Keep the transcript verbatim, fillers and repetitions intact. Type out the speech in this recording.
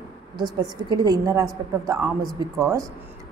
The specifically the inner aspect of the arm is because